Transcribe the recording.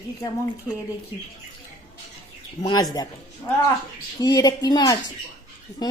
কেমন খেয়ে দেখি। মাছ দেখো। কি এটা, কি মাছ?